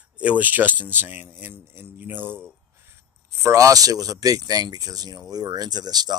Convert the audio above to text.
It was just insane. And you know, for us, it was a big thing because, you know, we were into this stuff.